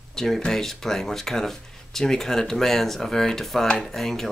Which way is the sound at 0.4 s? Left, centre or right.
Centre.